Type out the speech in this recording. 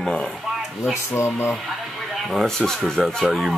Looks slow-mo. Well, that's just because that's how you